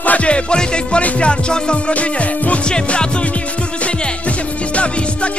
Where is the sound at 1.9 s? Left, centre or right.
Left.